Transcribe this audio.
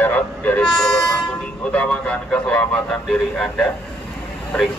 Garis berwarna kuning, utamakan keselamatan diri Anda. Periksa.